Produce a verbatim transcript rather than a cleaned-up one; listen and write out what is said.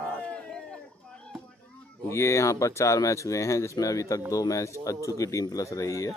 ये यहाँ पर चार मैच हुए हैं, जिसमें अभी तक दो मैच अज्जू की टीम प्लस रही है।